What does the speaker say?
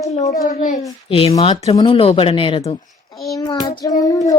లోబడలేదు. ఏమాత్రమును లోబడనేరదు. ఏ మాత్రమును.